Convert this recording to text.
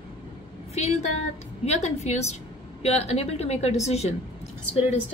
Feel that you are confused, you are unable to make a decision. Spirit is